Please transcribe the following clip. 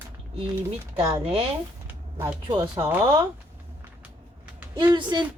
이 밑단에 맞추어서 1cm.